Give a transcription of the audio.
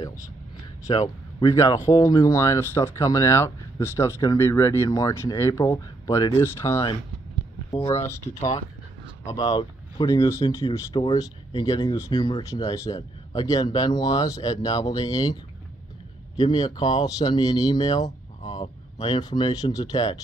So we've got a whole new line of stuff coming out. This stuff's going to be ready in March and April, but it is time for us to talk about putting this into your stores and getting this new merchandise in. Again, Ben Waz at Novelty Inc. Give me a call, send me an email. My information's attached.